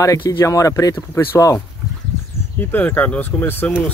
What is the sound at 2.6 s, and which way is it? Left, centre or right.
Speech, left.